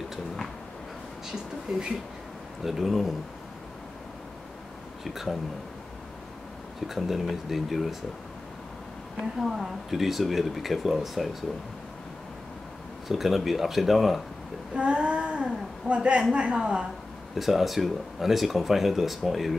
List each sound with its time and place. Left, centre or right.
1.7 s speech: centre
5.0 s speech: centre
6.9 s speech: centre
9.4 s speech: centre
13.1 s speech: centre
14.7 s a woman's voice: right
17.4 s speech: centre